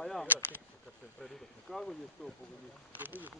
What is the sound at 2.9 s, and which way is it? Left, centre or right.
Speech, right.